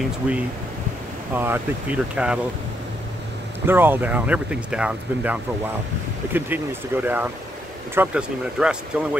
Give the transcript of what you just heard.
Wheat, I think feeder cattle. They're all down. Everything's down. It's been down for a while. It continues to go down. And Trump doesn't even address it. The only way